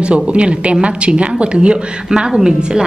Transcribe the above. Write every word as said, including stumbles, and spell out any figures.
Số cũng như là tem mác chính hãng của thương hiệu. Mã của mình sẽ là.